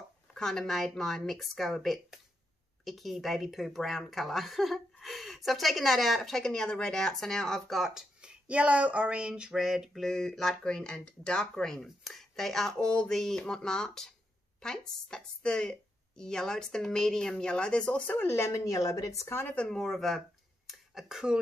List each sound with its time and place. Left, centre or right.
0.3 s speech: centre
7.8 s speech: centre
9.5 s speech: centre; by 18.3 s left
18.3 s a woman's voice: left
19.4 s speech: centre